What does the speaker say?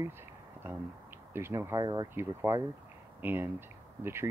There's no hierarchy required, and the tree.